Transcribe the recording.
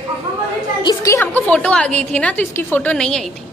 इसकी हमको फोटो आ गई थी ना, तो इसकी फोटो नहीं आई थी।